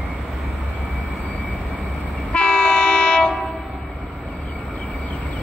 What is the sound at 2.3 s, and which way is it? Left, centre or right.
Train, left.